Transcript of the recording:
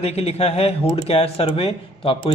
देखिए लिखा है हुड कैश सर्वे, तो आपको।